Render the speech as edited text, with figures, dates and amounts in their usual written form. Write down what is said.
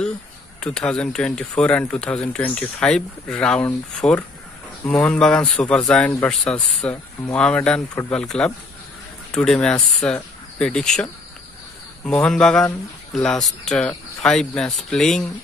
2024 and 2025 round 4, Mohun Bagan Super Giant versus Mohammedan Football Club. Today match prediction. Mohun Bagan last 5 match playing.